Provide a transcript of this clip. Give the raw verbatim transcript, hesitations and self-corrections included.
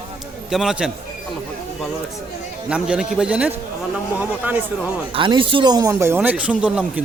কেমন আছেন? ভালো লাগছে। নাম জানেন কি ভাই জানেন? আমার নাম মোহাম্মদ আনিসুর রহমান। আনিসুর রহমান ভাই, অনেক সুন্দর নাম কিন্তু।